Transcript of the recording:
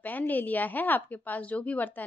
Pan ले लिया है, आपके पास जो भी बर्तन।